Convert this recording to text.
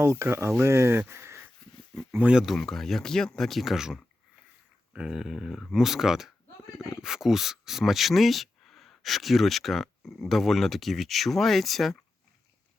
Але моя думка, як є, так і кажу. Мускат, вкус смачний, шкірочка довольно таки відчувається.